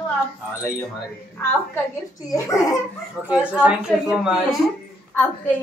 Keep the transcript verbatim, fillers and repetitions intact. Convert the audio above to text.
हाँ, लाइए हमारा गिफ्ट। आपका गिफ्ट ये है। Okay, so thank you so much. आपका।